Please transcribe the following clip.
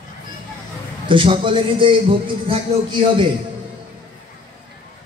তো সকলের হৃদয়ে ভক্তিতে থাকলেও কি হবে?